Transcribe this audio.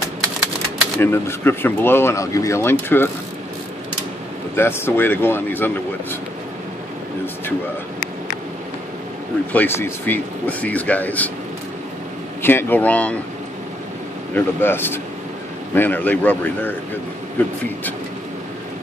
In the description below, and I'll give you a link to it. But that's the way to go on these Underwoods, is to replace these feet with these guys. Can't go wrong. They're the best. Man, are they rubbery. They're good, good feet.